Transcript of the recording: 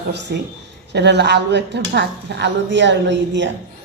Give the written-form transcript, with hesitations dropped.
করছি, সেটা হলো আলু একটা ভাত, আলু দিয়া আর হলো ই দিয়া।